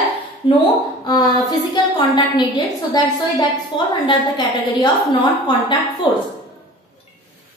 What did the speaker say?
No physical contact needed, so that's why that's fall under the category of non-contact force.